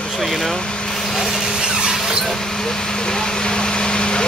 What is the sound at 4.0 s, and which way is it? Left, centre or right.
Vehicle, left.